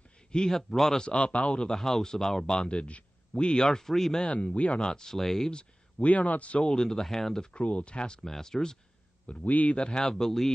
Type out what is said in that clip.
He hath brought us up out of the house of our bondage. We are free men, we are not slaves. We are not sold into the hand of cruel taskmasters. But we that have believed.